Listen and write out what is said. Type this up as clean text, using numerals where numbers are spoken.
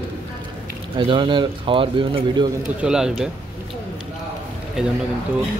এই ধরনের খাওয়ার বিভিন্ন ভিডিও কিন্তু চলে আসবে, এই জন্য কিন্তু।